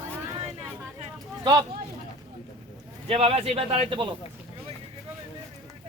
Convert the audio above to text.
Stop. যেভাবে আছে এভাবে দাঁড়াইতে বলো।